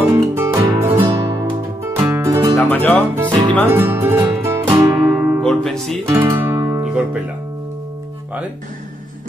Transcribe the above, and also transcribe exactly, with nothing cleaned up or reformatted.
La mayor, mi séptima, golpe en si y golpe en la, ¿vale?